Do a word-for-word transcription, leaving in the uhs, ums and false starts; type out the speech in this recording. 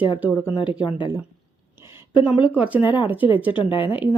ചേർത്ത് കൊടുക്കുന്നവരൊക്കെ ഉണ്ടല്ലോ. ഇപ്പം നമ്മൾ കുറച്ച് നേരം അടച്ച് വെച്ചിട്ടുണ്ടായിരുന്നു. ഇനി.